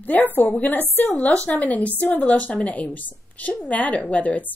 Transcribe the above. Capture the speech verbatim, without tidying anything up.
Therefore, we're going to assume lo shna min hanisuin v'lo shna min ha'erusin. Shouldn't matter whether it's